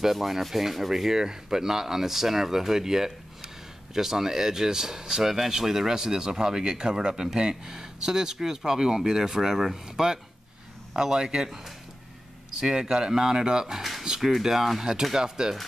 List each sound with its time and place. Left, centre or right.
0.0 s speech: centre
15.1 s speech: right